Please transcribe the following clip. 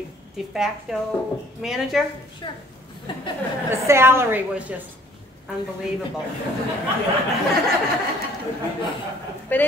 De facto manager? Sure. The salary was just unbelievable. But